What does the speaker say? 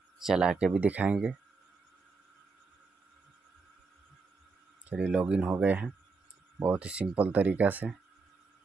चला के भी दिखाएंगे। चलिए लॉगिन हो गए हैं बहुत ही सिंपल तरीका से।